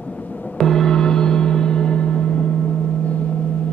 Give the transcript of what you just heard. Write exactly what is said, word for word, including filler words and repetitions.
(no speech)